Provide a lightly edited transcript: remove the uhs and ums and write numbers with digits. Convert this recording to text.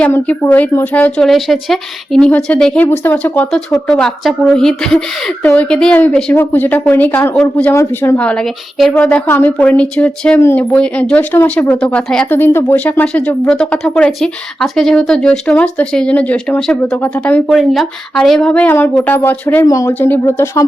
এমনকি পুরোহিত মশাইও চলে এসেছে। ইনি হচ্ছে দেখেই বুঝতে পারছো কত ছোট্ট বাচ্চা পুরোহিত। তো ওকে দিয়ে আমি বেশিরভাগ পুজোটা করে নিই, কারণ ওর পুজো আমার ভীষণ ভালো লাগে। এরপর দেখো আমি পড়ে নিচ্ছি হচ্ছে জ্যৈষ্ঠ মাসে ব্রত কথা। এতদিন তো বৈশাখ মাসে ব্রত কথা পড়েছি, আজকে যেহেতু জ্যৈষ্ঠ মাস, তো সেই জন্য জ্যৈষ্ঠ মাসে ব্রত কথাটা আমি পড়ে নিলাম। আর এভাবেই আমার গোটা বছরের মঙ্গলচণ্ডী ব্রত।